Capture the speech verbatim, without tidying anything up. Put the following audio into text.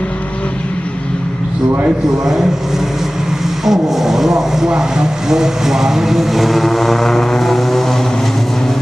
สวยสวย โอ้โหรอบกว้างครับโค้งขวาแล้ว